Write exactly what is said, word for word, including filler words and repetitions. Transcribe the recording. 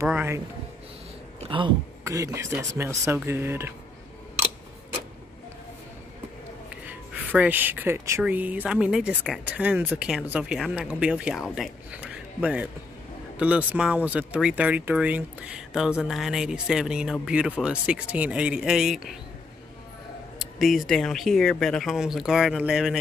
Bright. Oh goodness, that smells so good. Fresh cut trees. I mean, they just got tons of candles over here. I'm not gonna be over here all day. But the little small ones are three thirty-three. Those are nine eighty-seven. You know, beautiful is sixteen eighty-eight. These down here, Better Homes and Garden, eleven.